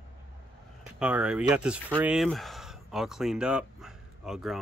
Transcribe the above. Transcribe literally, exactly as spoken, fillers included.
All right, we got this frame all cleaned up, all ground.